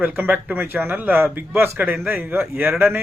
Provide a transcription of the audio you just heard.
Welcome back to my channel. Bigg Boss ಕಡೆಯಿಂದ ಈಗ ಎರಡನೇ.